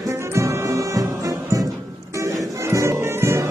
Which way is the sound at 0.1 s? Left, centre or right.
Right.